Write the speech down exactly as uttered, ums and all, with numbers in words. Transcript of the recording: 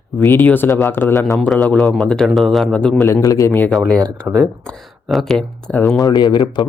வீடியோஸில் பார்க்குறதுல நம்புற அளவுக்குள்ள வந்துட்டுன்றது தான் வந்து உண்மையில் எங்களுக்கே மிக கவலையாக இருக்கிறது. ஓகே, அது உங்களுடைய விருப்பம்.